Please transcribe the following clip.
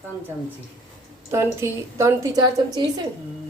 3 ચમચી. 3થી 4 ચમચી હશે ને?